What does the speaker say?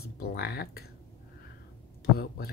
Black, but what